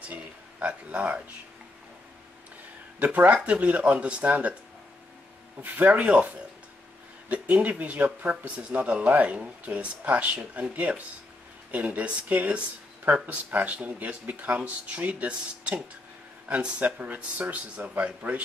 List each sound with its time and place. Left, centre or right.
0.0 s speech: right
3.0 s speech: right
5.6 s speech: right